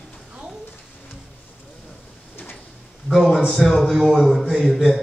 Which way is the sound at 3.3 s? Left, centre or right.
Centre.